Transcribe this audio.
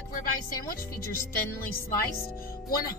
Ribeye sandwich features thinly sliced,